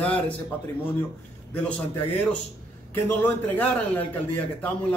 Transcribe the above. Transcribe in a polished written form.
Ese patrimonio de los santiagueros, que nos lo entregaran en la alcaldía, que estábamos en la